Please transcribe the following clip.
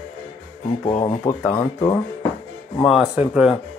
Un po' tanto, ma sempre.